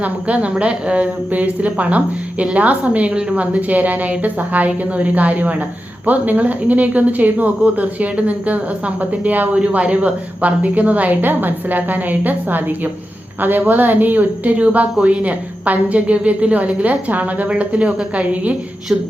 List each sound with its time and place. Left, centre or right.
0.0 s a woman's voice: right